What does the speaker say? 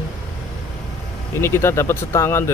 Ini kita dapat setangan.